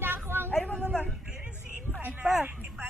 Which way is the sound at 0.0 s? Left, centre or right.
Right.